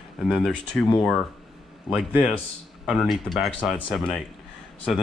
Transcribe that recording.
And then there's two more like this underneath the backside 7/8. So the